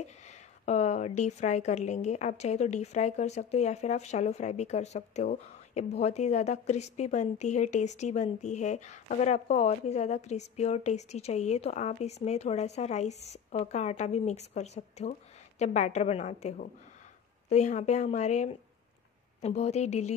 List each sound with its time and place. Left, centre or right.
0.0 s speech: left